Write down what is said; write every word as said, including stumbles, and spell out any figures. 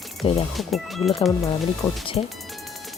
তো দেখো কুকুরগুলো কেমন মারামারি করছে।